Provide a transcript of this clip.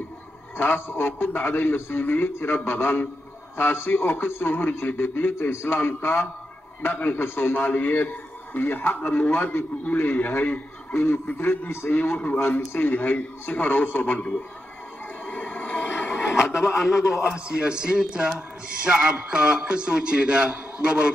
Taas oo ku dhacday mas-uuliyiin tiro badan, taasi oo ka soo horjeeda diinta Islaamka, dhaqanka Soomaaliyeed iyo xaqa muwaadinku u leeyahay inuu fikraddiisa iyo wuxuu aaminsan yahay si xora u soo bandhigo. Haddaba annagoo ah siyaasiyiinta shacabka ka soo jeeda gobol.